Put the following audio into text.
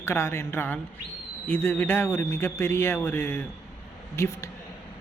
இருக்கிறார் என்றால், இது விட ஒரு மிகப்பெரிய ஒரு கிஃப்ட்.